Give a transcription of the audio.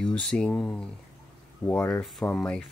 Using water from my